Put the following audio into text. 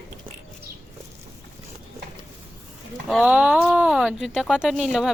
ও জুতা কত নিল?